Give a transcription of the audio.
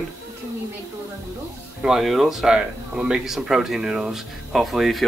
Can you make the little noodles? You want noodles? All right, I'm going to make you some protein noodles. Hopefully you feel